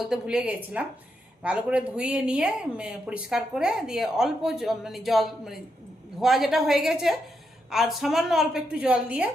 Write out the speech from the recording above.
বলতে ভুলে গেছিলাম। ভালো করে ধুয়ে নিয়ে পরিষ্কার করে দিয়ে অল্প মানে জল, মানে ধোয়া যেটা হয়ে গেছে, আর সামান্য অল্প একটু জল দিয়ে।